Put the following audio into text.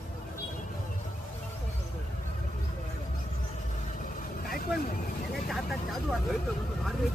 काय पण नाही, याच्या हातात जादू.